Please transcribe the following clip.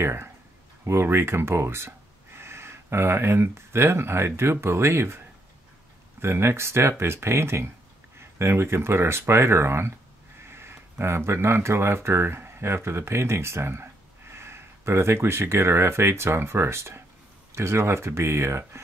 Here, we'll recompose. And then I do believe the next step is painting. Then we can put our spider on, but not until after the painting's done. But I think we should get our F8s on first, because they'll have to be